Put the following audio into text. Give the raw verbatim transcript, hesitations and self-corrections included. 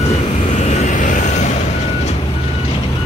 (no speech)